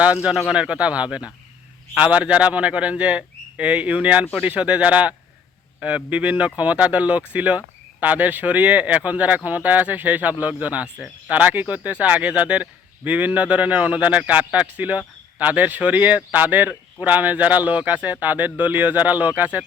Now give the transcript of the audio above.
সাধারণ জনগণের কথা ভাবে না। আবার যারা মনে করেন যে এই ইউনিয়ন পরিষদে যারা বিভিন্ন ক্ষমতাধর লোক ছিল তাদের সরিয়ে এখন যারা ক্ষমতায় আছে সেই সব লোকজন আছে, তারা কি করতেছে, আগে যাদের বিভিন্ন ধরনের অনুদানের কার্ড টাট ছিল তাদের সরিয়ে তাদের কুরামে যারা লোক আছে, তাদের দলীয় যারা লোক আছে।